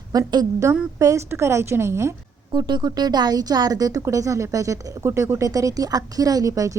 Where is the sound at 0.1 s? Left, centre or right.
Right.